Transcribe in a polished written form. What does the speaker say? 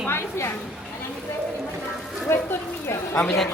Ambil.